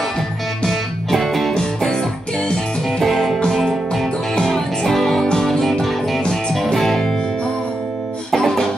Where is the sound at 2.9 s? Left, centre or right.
Centre.